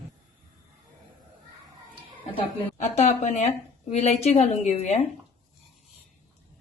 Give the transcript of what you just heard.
आता आपण यात विलायची घालून घेऊया.